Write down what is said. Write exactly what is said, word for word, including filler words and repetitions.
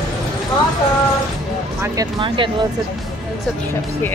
Market, market, lots of, lots of shops here.